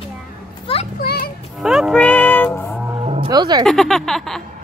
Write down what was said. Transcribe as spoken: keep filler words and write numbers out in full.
Yeah. Footprints! Footprints! Those are...